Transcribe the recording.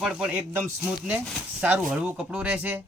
પણ એકદમ સ્મૂથ ને સારું હળવું કપડું રહેશે.